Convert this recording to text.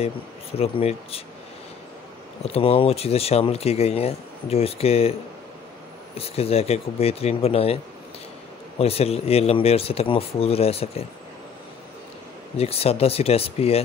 सुरख मिर्च और तमाम वो चीज़ें शामिल की गई हैं जो इसके ज़ायक़े को बेहतरीन बनाएं और इसे ये लंबे अरसे तक महफूज रह सके। ये एक सादा सी रेसिपी है।